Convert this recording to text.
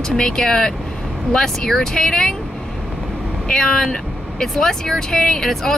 to make it less irritating. And it's less irritating, and it's